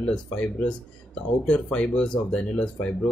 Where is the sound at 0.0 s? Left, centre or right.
Left.